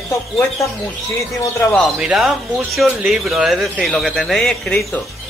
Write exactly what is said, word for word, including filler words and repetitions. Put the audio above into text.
Esto cuesta muchísimo trabajo. Mirad muchos libros, es decir, lo que tenéis escrito.